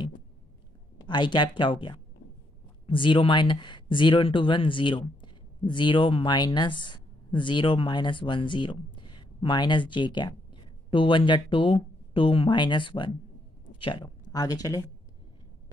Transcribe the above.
I cap क्या हो गया, 0 minus 0 into 1 0, 0 minus 0 minus 1 0 minus j cap, 2 1 जा 2, 2 माइनस 1। चलो आगे चले।